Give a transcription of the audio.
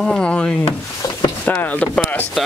Noin. Täältä päästään.